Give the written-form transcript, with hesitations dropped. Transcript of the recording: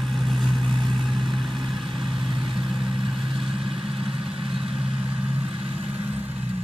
(no speech)